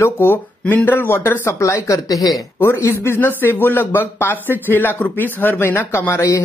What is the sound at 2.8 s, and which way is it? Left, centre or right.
Speech, left.